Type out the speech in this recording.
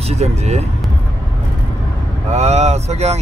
시정지. 아, 석양.